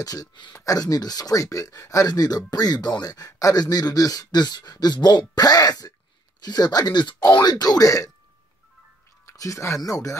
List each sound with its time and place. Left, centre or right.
0.0 s speech: left
9.2 s speech: left